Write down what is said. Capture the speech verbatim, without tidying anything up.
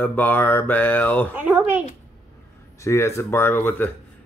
A barbell. I'm hoping. See, that's a barbell with the.